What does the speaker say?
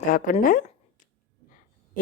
కాకుండా.